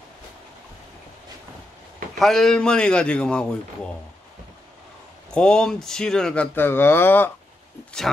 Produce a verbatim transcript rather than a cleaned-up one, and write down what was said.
할머니가 지금 하고 있고, 곰치를 갖다가.